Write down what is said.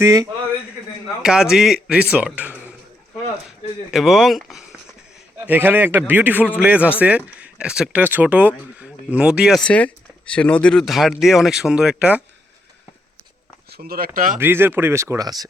কাজী resort এবং এখানে একটা বিউটিফুল প্লেস আছে, একটা ছোট নদী আছে, সে নদীর ধার দিয়ে অনেক সুন্দর একটা ব্রিজের পরিবেশ করা আছে।